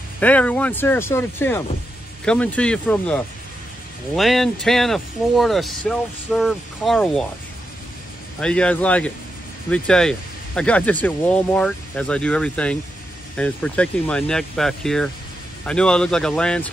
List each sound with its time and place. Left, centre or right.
0.2 s speech: centre
8.4 s speech: centre